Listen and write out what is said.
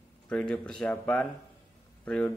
Periode persiapan, periode